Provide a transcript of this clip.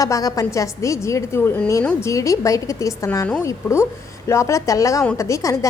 బాగా పనిచేస్తుంది. జీడి నేను జీడి బయటికి తీస్తున్నాను. ఇప్పుడు లోపల తెల్లగా ఉంటుంది, కానీ.